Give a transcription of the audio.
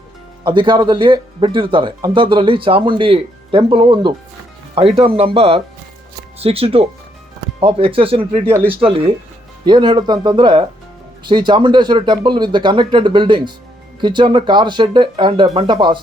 ಅಧಿಕಾರದಲ್ಲಿಯೇ ಬಿಟ್ಟಿರ್ತಾರೆ. ಅಂಥದ್ರಲ್ಲಿ ಚಾಮುಂಡಿ ಟೆಂಪಲ್ ಒಂದು. Item number 62 of accession ಟ್ರೀಟಿಯ ಲಿಸ್ಟಲ್ಲಿ ಏನು ಹೇಳುತ್ತೆ ಅಂತಂದರೆ, Shri Chamundeshwari temple with the connected buildings, kitchen, car shed and mantapas.